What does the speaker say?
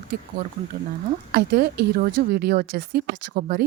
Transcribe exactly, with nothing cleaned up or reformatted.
కోరుకుంటున్నాను. అయితే ఈరోజు వీడియో వచ్చేసి పచ్చి కొబ్బరి.